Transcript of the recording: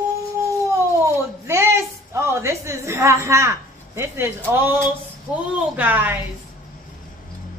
Ooh, this is old school, guys.